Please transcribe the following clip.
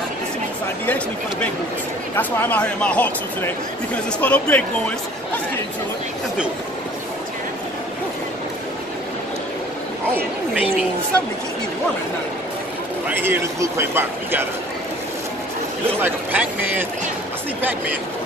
This ID actually for the big boys. That's why I'm out here in my Hawk suit today, because it's for the big boys. Let's get into it. Let's do it. Oh, baby. Something to keep me warm at night. Right here in this Blue Crate box, we got a, it looks like a Pac-Man. I see Pac-Man.